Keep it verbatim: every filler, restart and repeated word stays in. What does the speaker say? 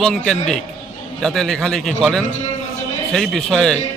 জীবনকেন্দ্রিক যাতে লেখালেখি করেন, সেই বিষয়ে।